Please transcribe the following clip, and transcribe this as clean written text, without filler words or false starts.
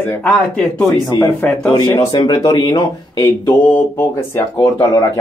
Ah, è Torino, sì, perfetto. Torino, sì. Sempre Torino, e dopo che si è accorto allora.